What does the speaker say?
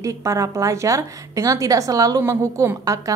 Para pelajar dengan tidak selalu menghukum, akan.